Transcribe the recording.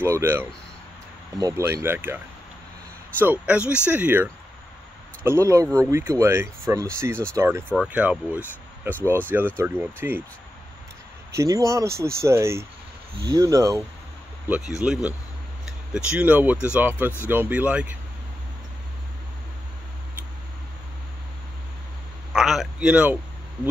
Slow down. I'm going to blame that guy. So as we sit here, a little over a week away from the season starting for our Cowboys, as well as the other 31 teams, can you honestly say, you know, look, he's leaving, that you know what this offense is going to be like?